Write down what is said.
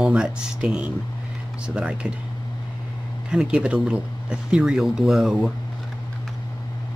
Walnut stain so that I could kind of give it a little ethereal glow.